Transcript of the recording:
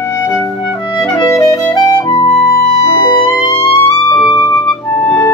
(no speech)